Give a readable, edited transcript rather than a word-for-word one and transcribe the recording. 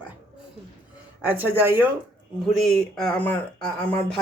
আচ্ছা যাই হোক, ভুড়ি আমার।